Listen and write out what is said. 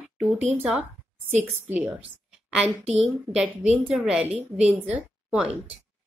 Two teams of 6 players, and team that wins a rally wins a point.